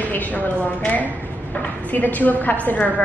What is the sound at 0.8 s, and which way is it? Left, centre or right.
A woman's voice, left.